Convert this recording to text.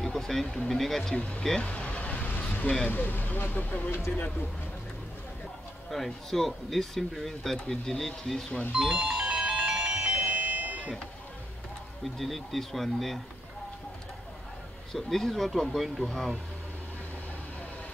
Equal sign to be negative k squared. Alright, so this simply means that we delete this one here. Okay, we delete this one there. So this is what we're going to have.